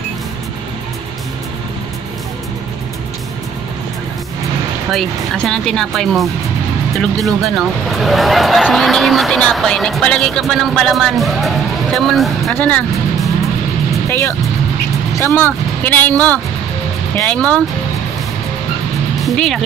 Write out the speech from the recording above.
Hoy, asan ang tinapay mo? Tulog-tulugan, oh. Asan yung nilagay mo tinapay? Nagpalagay ka pa ng palaman. Saan mo? Asan na? Tayo. Saan mo? Kinain mo? Kinain mo? Hindi na.